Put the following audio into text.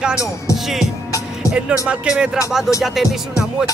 Gano, sí. Es normal que me he trabado, ya tenéis una muestra.